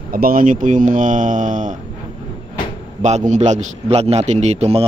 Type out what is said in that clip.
Abangan nyo po yung mga bagong vlog natin dito, mga.